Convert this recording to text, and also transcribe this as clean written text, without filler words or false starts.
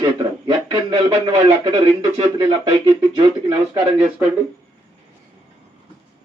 క్షేత్రం. ఎక్కడ నిలబడిన వాళ్ళు అక్కడ రెండు చేతులు ఇలా పైకెత్తి జ్యోతికి నమస్కారం చేసుకోండి.